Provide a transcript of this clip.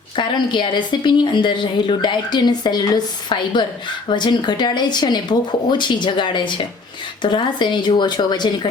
કારણ કે આ રેસીપીની અંદર રહેલું ડાયટરી અને સેલ્યુલોઝ ફાઇબર વજન ઘટાડે છે અને ભૂખ ઓછી જગાડે છે. તો રાહ શેની જુઓ છો? વજન?